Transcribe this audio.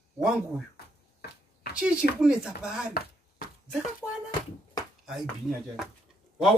Wangu uyu chii chiri kunetsa paari? Dzakakwana haibhinya chaiyo.